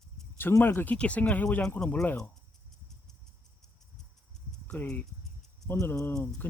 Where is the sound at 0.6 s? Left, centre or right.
Left.